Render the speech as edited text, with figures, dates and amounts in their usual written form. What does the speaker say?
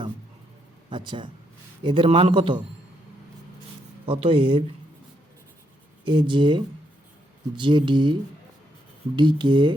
আচ্ছা, এদের মান কত? অতএব AJ, JD, decay.